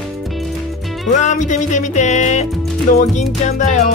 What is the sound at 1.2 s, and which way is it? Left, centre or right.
Speech, left.